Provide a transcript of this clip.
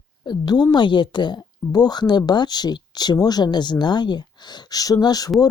Думаєте, Бог не бачить чи, може, не знає, що наш ворог